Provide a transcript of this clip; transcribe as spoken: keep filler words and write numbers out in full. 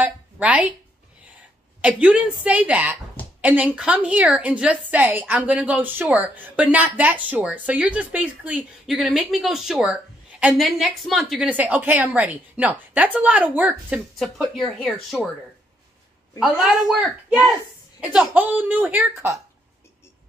Right? If you didn't say that and then come here and just say, I'm gonna go short, but not that short. So you're just basically, you're gonna make me go short. And then next month you're gonna say, okay, I'm ready. No, that's a lot of work to, to put your hair shorter. A lot of work. Yes. It's a whole new haircut.